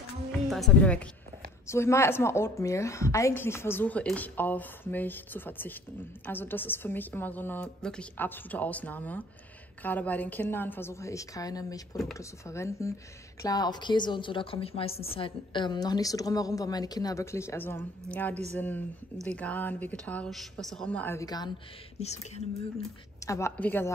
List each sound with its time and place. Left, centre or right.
0.5 s a woman's voice: centre
22.8 s a woman's voice: centre